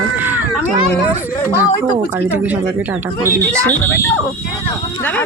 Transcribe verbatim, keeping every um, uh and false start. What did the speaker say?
তো দেখো, ও গাড়ি থেকে সবাইকে টাটা করে দিচ্ছে।